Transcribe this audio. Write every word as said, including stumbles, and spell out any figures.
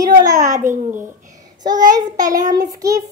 Zero लगा देंगे। So guys पहले हम इसकी।